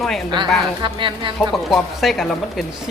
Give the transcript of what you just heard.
น้อยๆอันบางๆ ครับแม่นแม่น เขาประกอบใส่กันแล้วมันเป็น